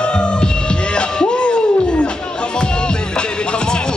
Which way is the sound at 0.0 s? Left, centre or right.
Left.